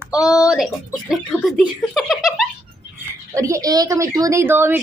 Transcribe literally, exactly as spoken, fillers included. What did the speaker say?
ओ देखो उसने ठुक दी। और ये एक मिट्ठू नहीं, दो मिट्ठू।